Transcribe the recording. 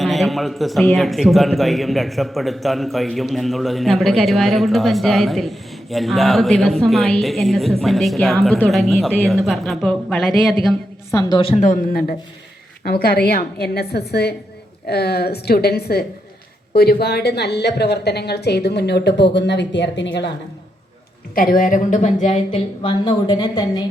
നമ്മൾക്ക് സംരക്ഷിക്കാൻ കഴിയും, രക്ഷപ്പെടുത്താൻ കഴിയും എന്നുള്ളതിനെ നമ്മുടെ കരുവാരകുണ്ട് പഞ്ചായത്തിൽ 6 ദിവസമായി NSSന്റെ ക്യാമ്പ് തുടങ്ങിയിട്ട് എന്ന് പറഞ്ഞപ്പോൾ വളരെയധികം സന്തോഷം തോന്നുന്നുണ്ട്. നമുക്കറിയാം, NSS students ഒരുപാട് നല്ല പ്രവർത്തനങ്ങൾ ചെയ്ത് മുന്നോട്ട് പോകുന്ന വിദ്യാർത്ഥിനികളാണ്. കരുവാരകുണ്ട് പഞ്ചായത്തിൽ വന്ന ഉടനെ തന്നെ.